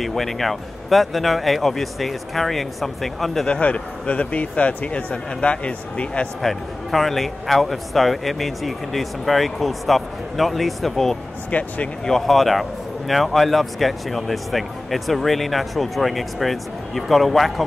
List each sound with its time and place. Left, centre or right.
0.0 s a man's voice: centre
3.6 s speech: left
6.4 s a man's voice: centre
11.5 s speech: left
12.1 s a man's voice: centre